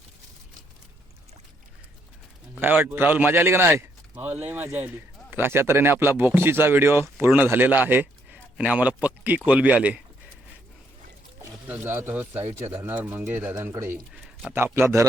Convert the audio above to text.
काय वाटत राहुल, मजा आली का नाही? भावा, लय मजा आली. तर अशा तऱ्हेने आपला बोक्षीचा व्हिडिओ पूर्ण झालेला आहे आणि आम्हाला पक्की कोलबी आली. आता जात आहोत साईडच्या धरणावर मंगेश दादांकडे. आता आपला धरण.